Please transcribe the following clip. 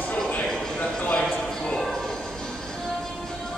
Short leg without diving to the floor.